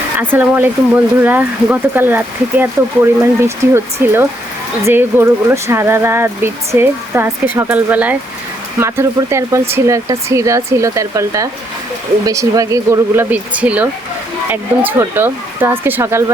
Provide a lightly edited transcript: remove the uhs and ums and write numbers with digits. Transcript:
আসসালামু আলাইকুম বন্ধুরা, গতকাল রাত থেকে এত পরিমাণ বৃষ্টি হচ্ছিল যে গরুগুলো সারা রাত বিচ্ছে। তো আজকে সকালবেলায় মাথার উপর তেরপাল ছিল, একটা ছিঁড়া ছিল তেরপালটা, বেশিরভাগই গরুগুলো বিচ্ছিল, একদম ছোট। তো আজকে সকালবেলা।